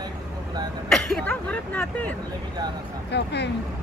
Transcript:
Ito ang harap natin. Okay.